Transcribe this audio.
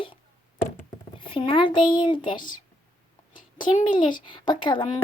Final değildir. Kim bilir, bakalım.